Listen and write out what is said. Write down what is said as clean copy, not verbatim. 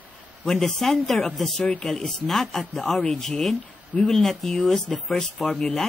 When the center of the circle is not at the origin, we will not use the first formula.